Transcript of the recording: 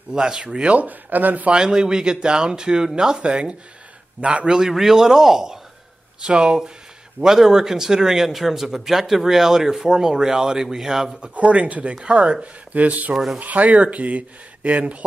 less real. And then finally we get down to nothing, not really real at all. So whether we're considering it in terms of objective reality or formal reality, we have, according to Descartes, this sort of hierarchy in